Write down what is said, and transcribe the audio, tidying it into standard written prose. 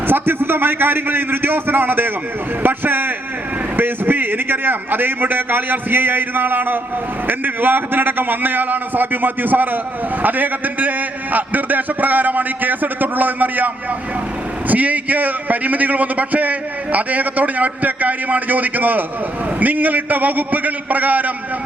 സത്യസന്ധമായി കാര്യങ്ങൾ ചെയ്യുന്ന ഒരു ഉദ്യോഗസ്ഥനാണ് അദ്ദേഹം. പക്ഷേ SP എനിക്കറിയാം, അദ്ദേഹം ഇവിടെ കാളിയാർ CI ആയിരുന്ന ആളാണ്. എന്റെ വിവാഹത്തിനടക്കം വന്നയാളാണ് സാബു മാത്യു സാറ്. അദ്ദേഹത്തിന്റെ നിർദ്ദേശപ്രകാരമാണ് ഈ കേസെടുത്തിട്ടുള്ളതെന്നറിയാം. CIക്ക് പരിമിതികൾ വന്നു. പക്ഷേ അദ്ദേഹത്തോട് ഞാൻ ഒറ്റ കാര്യമാണ് ചോദിക്കുന്നത്. നിങ്ങളിട്ട വകുപ്പുകൾ പ്രകാരം